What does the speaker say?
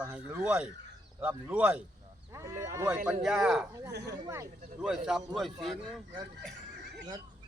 ให้รวย ร่ำรวย รวยปัญญา รวยทรัพย์ รวยสิน